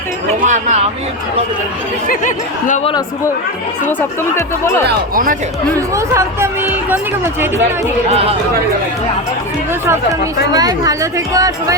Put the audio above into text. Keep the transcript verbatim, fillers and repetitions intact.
না, আমি না, বলো, শুভ শুভ সপ্তমীতে তো বলো। অন আছে। শুভ সপ্তমী। কোন দিকে বলছে? এদিকে না ওইদিকে? শুভ সপ্তমী, সবাই ভালো থেকো আর সবাই।